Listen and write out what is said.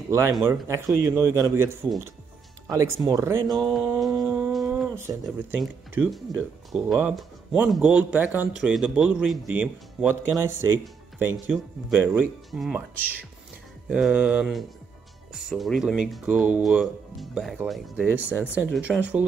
Limer. Actually, you know you're gonna get fooled. Alex Moreno. Send everything to the club. One gold pack untradeable redeem. What can I say? Thank you very much. Sorry, let me go back like this and send to the transfer.